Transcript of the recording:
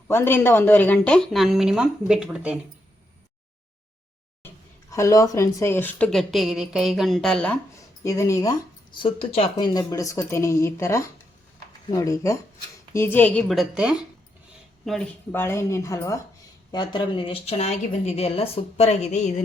1ರಿಂದ 1.5 ಗಂಟೆ ನಾನು minimum ಬಿಟ್ಬಿಡ್ತೇನೆ. Halwa friends, ಎಷ್ಟು ಗಟ್ಟಿಯಾಗಿದೆ, ಕೈಗಂಟಲ್ಲ. ಇದನ್ನೀಗ ಸುತ್ತು ಚಾಕುವಿಂದ ಬಿಡಿಸ್ಕೊತೇನೆ ಈ ಥರ. ನೋಡಿ, ಈಗ ಈಸಿಯಾಗಿ ಬಿಡುತ್ತೆ. ನೋಡಿ, ಬಾಳೆಹಣ್ಣಿನ ಹಲ್ವಾ ಯಾವ ಥರ ಬಂದಿದೆ, ಎಷ್ಟು ಚೆನ್ನಾಗಿ ಬಂದಿದೆ, ಎಲ್ಲ ಸೂಪರಾಗಿದೆ. ಇದನ್ನ.